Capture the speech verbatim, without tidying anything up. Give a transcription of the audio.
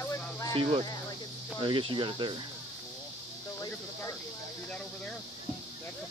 See, look. I guess you got it there. Look at the stars. See that over there? That's the